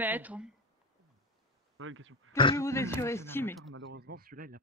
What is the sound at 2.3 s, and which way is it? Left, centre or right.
Speech, centre.